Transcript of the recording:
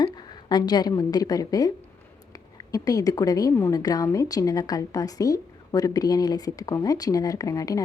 5-6 முந்திரி பருப்பு. இப்போ இது கூடவே 3 கிராம்பு, சின்னதாக கல்பாசி, ஒரு பிரியாணி இலை சேர்த்துக்கோங்க. சின்னதாக இருக்கிறங்காட்டி நான்.